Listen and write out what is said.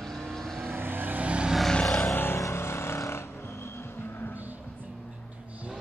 (no speech)